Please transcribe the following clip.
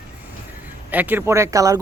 একের পর এক কালার।